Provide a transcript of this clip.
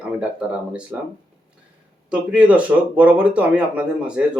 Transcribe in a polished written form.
আমি ডাক্তার আরমান ইসলাম। তো প্রিয় দর্শক, বরাবরই তো আমি আপনাদের মাঝে।